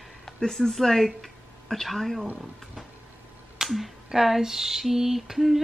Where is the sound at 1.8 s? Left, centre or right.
Centre.